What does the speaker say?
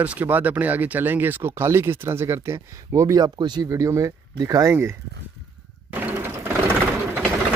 उसके बाद अपने आगे चलेंगे, इसको खाली किस तरह से करते हैं वो भी आपको इसी वीडियो में दिखाएंगे।